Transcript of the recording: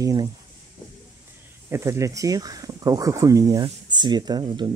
Это для тех, у кого, как у меня, света в доме.